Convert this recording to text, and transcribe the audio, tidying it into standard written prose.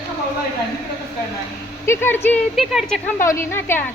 तिकडच्या खांबावली ना त्या.